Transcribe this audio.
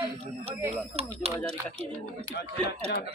Bola. Jua jari kaki dia.